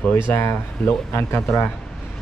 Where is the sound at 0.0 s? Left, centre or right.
Left.